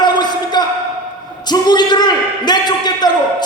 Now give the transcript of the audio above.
하고 있습니까? 중국인들을 내쫓겠다고.